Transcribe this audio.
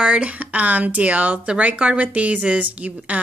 Deal. The right guard with these is you.